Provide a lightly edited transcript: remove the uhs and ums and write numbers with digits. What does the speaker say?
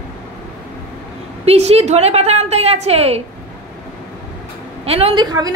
পিসি ধনে পাতা আনতে গেছে। এ নন্দী খাবি না?